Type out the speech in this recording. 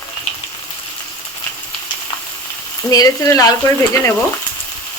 নেড়ে চেড়ে লাল করে ভেজে নেব।